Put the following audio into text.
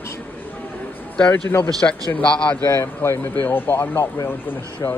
There is another section that has Playmobil, but I'm not really going to show